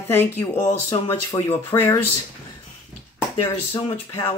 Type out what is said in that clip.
Thank you all so much for your prayers. There is so much power.